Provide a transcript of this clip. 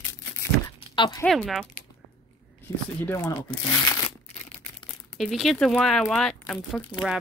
Oh, hell no. He didn't want to open something. If you get the one I want, I'm fucking grabbing.